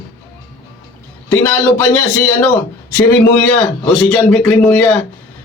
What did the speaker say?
Tinalo pa niya si Remulla o si John Vic Remulla.